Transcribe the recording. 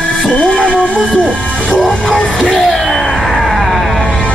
その名も武藤権之助。